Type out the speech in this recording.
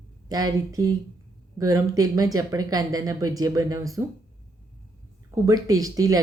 આ રીતથી ગરમ તેલમાં જ આપણે કાંદાના ભજીયા બનાવશું. ખૂબ જ ટેસ્ટી લાગે.